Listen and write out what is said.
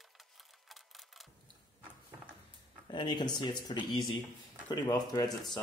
And you can see it's pretty easy, pretty well threads itself.